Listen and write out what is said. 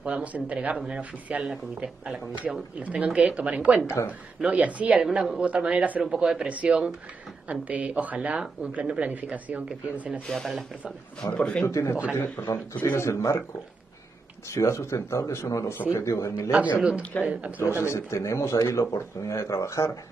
Podamos entregar de manera oficial a la comisión y los tengan que tomar en cuenta, ¿no? Y así, de alguna u otra manera, hacer un poco de presión ante, ojalá, un plan de planificación que piense en la ciudad para las personas. Ahora, por fin. Tú tienes el marco. Ciudad sustentable es uno de los objetivos del milenio. Absoluto, claro, absolutamente. Entonces tenemos ahí la oportunidad de trabajar.